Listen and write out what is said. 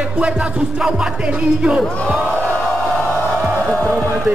Recuerda sus traumas de niño. Sus traumas de